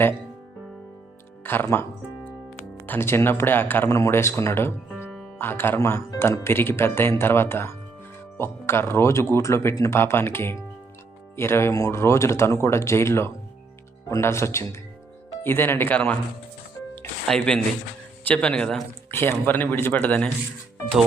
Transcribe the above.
కర్మ. తను చిన్నప్పుడే ఆ కర్మను ముడేసుకున్నాడు. ఆ కర్మ తను పెరిగి పెద్ద అయిన తర్వాత ఒక్క రోజు గూట్లో పెట్టిన పాపానికి 23 రోజులు తను కూడా జైల్లో ఉండాల్సి వచ్చింది. ఇదేనండి కర్మ. అయిపోయింది. చెప్పాను కదా ఎవరిని విడిచిపెట్టదని.